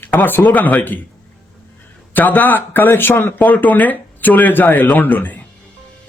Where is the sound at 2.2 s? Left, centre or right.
Left.